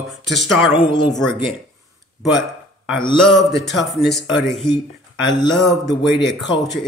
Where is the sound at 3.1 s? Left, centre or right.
Centre.